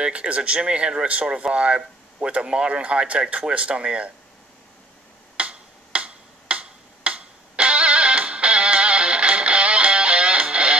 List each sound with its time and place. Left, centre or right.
0.0 s speech: right
5.4 s tick-tock: right